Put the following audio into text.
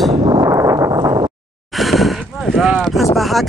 As barracas.